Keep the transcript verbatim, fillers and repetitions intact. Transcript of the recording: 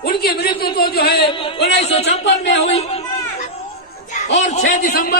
उनकी मृत्यु तो जो है उन्नीस सौ छप्पन में हुई और छह दिसंबर।